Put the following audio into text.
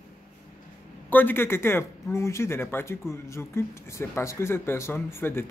Quand on dit que quelqu'un est plongé dans les pratiques occultes, c'est parce que cette personne fait des